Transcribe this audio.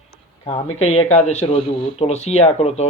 కామిక ఏకాదశి రోజు తులసి ఆకులతో